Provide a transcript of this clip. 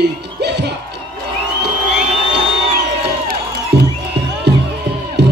Wika.